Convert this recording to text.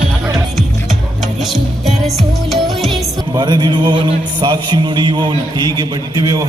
ಪರಿಶುದ್ಧ ರಸೂಲೋರೆ. ಬರೆದಿಡುವವನು, ಸಾಕ್ಷಿ ನುಡಿಯುವವನು, ಹೀಗೆ ಬಡ್ಡಿ ವ್ಯವಹಾರ.